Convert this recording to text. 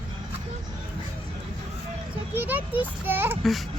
Çekirdek düştü.